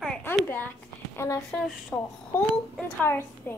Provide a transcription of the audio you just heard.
Alright, I'm back, and I finished the whole entire thing.